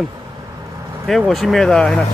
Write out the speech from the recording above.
150m 해놨.